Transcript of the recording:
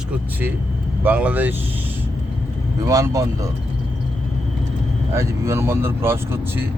করছি বাংলাদেশ বিমানবন্দর। এই যে বিমানবন্দর ক্রস করছি।